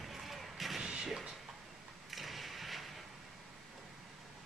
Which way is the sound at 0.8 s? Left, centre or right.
Centre.